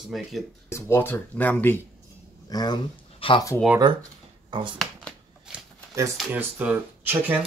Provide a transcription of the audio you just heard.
Make it water, Nambi, and half water. This is the chicken.